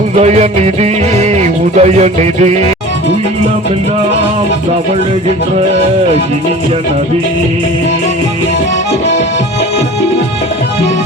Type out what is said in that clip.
உதயநிதி உதயநிதி உள்ளமெல்லாம் தவழுகின்ற இனிய நதி.